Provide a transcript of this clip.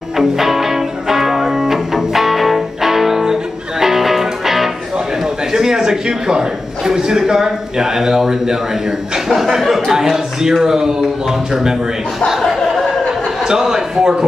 Jimmy has a cue card. Can we see the card? Yeah, I have it all written down right here. I have zero long-term memory. It's only like 4